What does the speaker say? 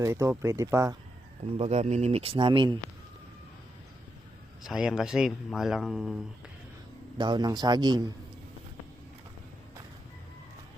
Ito pwede pa. Kumbaga minimix namin. Sayang kasi mahal ang dahon ng saging.